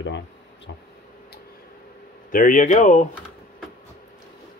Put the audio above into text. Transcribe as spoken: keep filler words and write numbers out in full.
On. So there you go.